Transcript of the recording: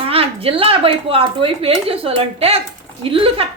జిల్లా వైపు అటువైపు ఏం చేసేవాళ్ళంటే ఇల్లు.